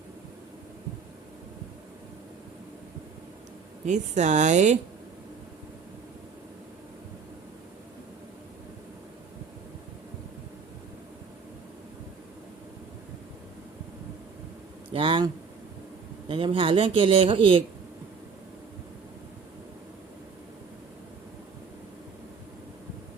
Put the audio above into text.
นิสัย ยังจะไปหาเรื่องเกเรเขาอีก